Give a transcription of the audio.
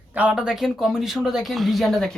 কালারটা দেখেন, কম্বিনেশনটা দেখেন, ডিজাইনটা দেখেন।